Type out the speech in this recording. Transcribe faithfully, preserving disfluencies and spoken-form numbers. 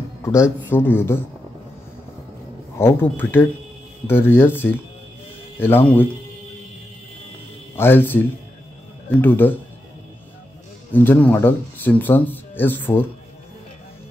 Today I show you the how to fit it the rear seal along with oil seal into the engine model Simpsons S four.